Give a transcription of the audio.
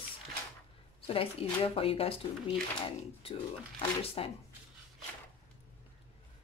So that's easier for you guys to read and to understand.